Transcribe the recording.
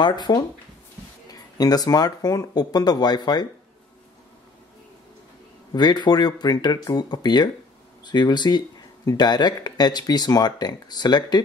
Smartphone. In the smartphone, open the Wi-Fi. Wait for your printer to appear. So you will see direct HP SmartTank. Select it.